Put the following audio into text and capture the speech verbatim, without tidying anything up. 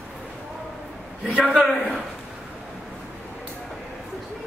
ये क्या कर रहे हैं आप?